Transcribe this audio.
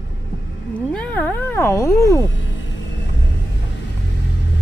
No.